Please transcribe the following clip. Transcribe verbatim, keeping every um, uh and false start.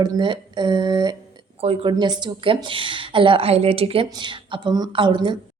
അവിടുന്ന് കോഴിക്കോട് നെസ്റ്റോക്ക്, അല്ല, ഹൈലൈറ്റിക്ക്. അപ്പം അവിടുന്ന്.